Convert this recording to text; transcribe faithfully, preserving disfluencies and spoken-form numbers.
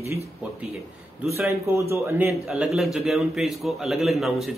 Disease होती है। दूसरा, इनको जो अन्य अलग अलग जगह है उन पे इसको अलग अलग नामों से।